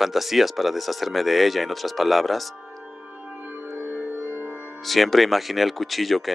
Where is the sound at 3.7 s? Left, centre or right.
Right.